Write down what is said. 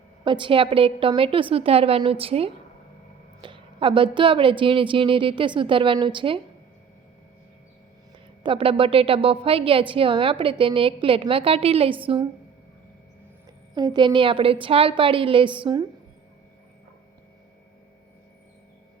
પછી આપણે એક ટમેટું સુધારવાનું છે. આ બધું આપણે ઝીણી ઝીણી રીતે સુધારવાનું છે. તો આપણા બટેટા બફાઈ ગયા છે. હવે આપણે તેને એક પ્લેટમાં કાઢી લઈશું અને તેની આપણે છાલ પાડી લઈશું.